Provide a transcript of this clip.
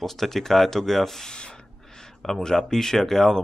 podstate kartograf vám už zapíše, ak reálnom.